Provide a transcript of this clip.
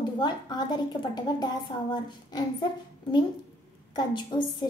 உதுவால் ஆதரிக்கப்பட்டவர் days ஆவார். Answer மின் கஜ் உஸ்.